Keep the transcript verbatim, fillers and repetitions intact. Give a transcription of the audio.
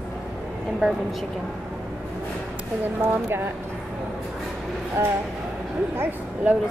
And bourbon chicken. And then Mom got uh, lotus.